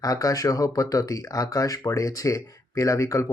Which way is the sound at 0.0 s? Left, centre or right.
Left.